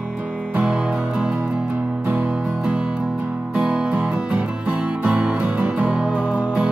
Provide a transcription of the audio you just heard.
(no speech)